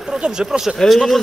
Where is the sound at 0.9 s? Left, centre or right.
Centre.